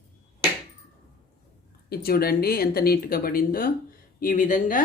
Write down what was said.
ఇది చూడండి ఎంత నీట్గా పడిందో. ఈ విధంగా.